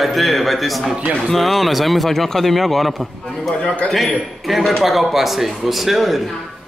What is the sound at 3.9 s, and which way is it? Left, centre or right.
A man's voice, centre.